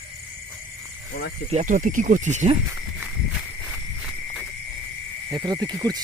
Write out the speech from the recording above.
তুই এত রাতে কি করছিস? হ্যাঁ, এত রাতে কি করছিস?